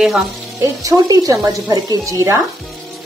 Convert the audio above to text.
हम एक छोटी चम्मच भर के जीरा।